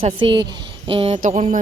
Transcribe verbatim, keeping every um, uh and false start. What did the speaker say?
ಸಸಿ ತೊಗೊಂಡು.